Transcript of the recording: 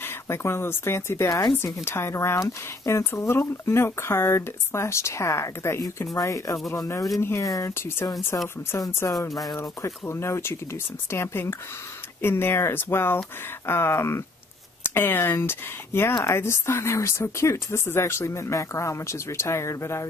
Like one of those fancy bags. You can tie it around, and it's a little note card slash tag that you can write a little note in here to so-and-so from so-and-so, and write a little quick little note. You can do some stamping in there as well. And yeah, I just thought they were so cute. This is actually Mint Macaron, which is retired, but I